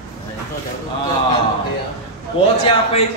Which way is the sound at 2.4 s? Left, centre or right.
Centre.